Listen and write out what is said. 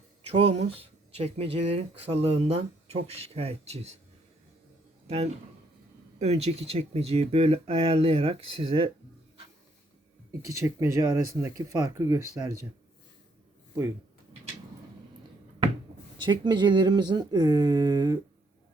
Çoğumuz çekmecelerin kısalığından çok şikayetçiyiz. Ben önceki çekmeceyi böyle ayarlayarak size iki çekmece arasındaki farkı göstereceğim. Buyurun. Çekmecelerimizin